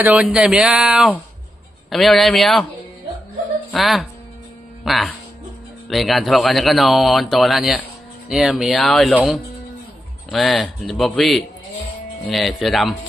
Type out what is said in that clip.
โดนไอ้เหมียว ไอ้เหมียว ไอ้เหมียว มา เล่นกันทะเลาะกันก็นอนต่อแล้วเนี่ย เนี่ยเหมียว ไอ้หลง แม่ บ๊อบบี้ เนี่ยเสือดำ